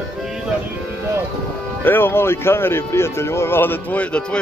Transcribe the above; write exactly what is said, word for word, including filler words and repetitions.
Evo malo i kamere, prijatelju moj, malo da tvoj, da tvoj.